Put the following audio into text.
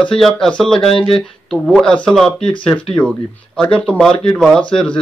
जैसे ही आप एसएल लगाएंगे तो वो एसएल आपकी एक सेफ्टी होगी। अगर तो मार्केट वहां से।